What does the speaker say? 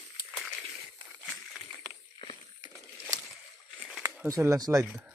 Kasi landslide.